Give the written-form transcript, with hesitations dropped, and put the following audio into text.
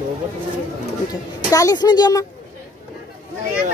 40 में दियो माँ।